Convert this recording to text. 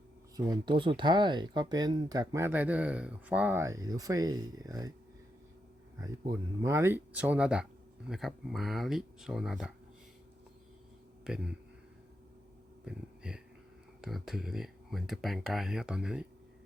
ส่วนตัวสุดท้ายก็เป็นจากมาสค์ไรเดอร์ฝ้ายหรือเฟ่อะไร ญี่ปุ่นมาริโซนาดะนะครับมาริโซนาดะ เป็น เนี่ย ตัวถือเนี่ยเหมือนจะแปลงกายนะตอนนี้